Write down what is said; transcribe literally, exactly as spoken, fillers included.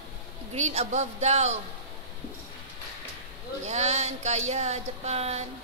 Green above daw. Yan, kaya Japan.